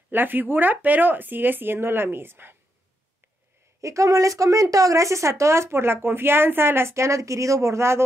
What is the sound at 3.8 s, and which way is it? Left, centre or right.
Speech, right.